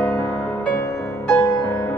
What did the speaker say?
(no speech)